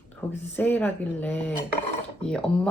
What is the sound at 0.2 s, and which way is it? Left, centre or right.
Speech, centre.